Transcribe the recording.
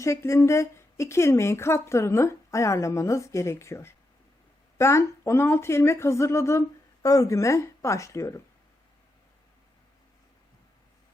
Şeklinde iki ilmeğin katlarını ayarlamanız gerekiyor. Ben 16 ilmek hazırladım. Örgüme başlıyorum.